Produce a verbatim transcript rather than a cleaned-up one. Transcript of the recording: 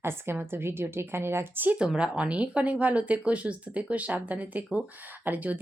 আজকের মতো ভিডিওটি এখানে রাখছি। তোমরা অনেক অনেক ভালো থেকো, সুস্থ থেকো, সাবধানে থেকো। আর যদি